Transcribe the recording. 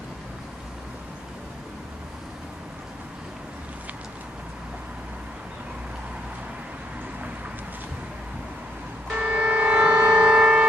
(no speech)